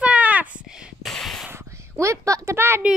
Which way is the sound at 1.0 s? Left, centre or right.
Centre.